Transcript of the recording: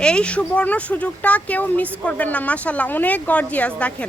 এই সুবর্ণ সুযোগটা কেউ মিস করবেন না। মাশাআল্লাহ অনেক গর্জিয়াস দেখেন।